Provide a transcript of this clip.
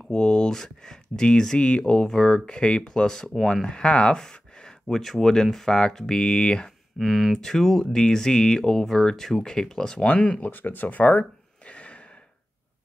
Equals dz over k plus 1/2, which would in fact be 2dz over 2k plus 1. Looks good so far.